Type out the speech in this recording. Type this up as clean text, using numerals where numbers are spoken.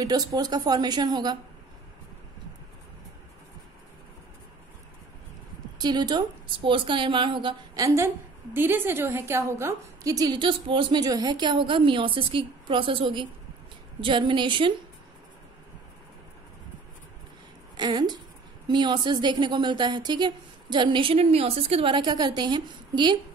चिलिटोस्पोर्स का फॉर्मेशन होगा, चिलिटोस्पोर्स का निर्माण होगा। एंड then धीरे से जो है क्या होगा कि चिलिटोस्पोर्स में जो है क्या होगा, मियोसिस की प्रोसेस होगी, germination and meiosis देखने को मिलता है, ठीक है। Germination and meiosis के द्वारा क्या करते हैं, ये